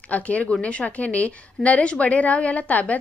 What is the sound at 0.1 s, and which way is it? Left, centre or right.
A woman's voice, left.